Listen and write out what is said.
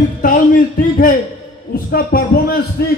तालमेल ठीक है, उसका परफॉर्मेंस ठीक।